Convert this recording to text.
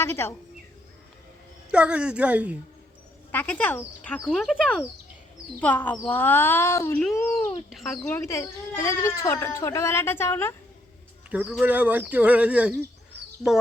কাকে চাও? তাকে চাই। তাকে চাও? ঠাকুমাকে চাও? বাবা উনু ঠাকুমাকে চাই। তাহলে তুমি ছোটবেলাটা চাও না? ছোটবেলায় বাচ্চাবেলায় যাই। বাবা।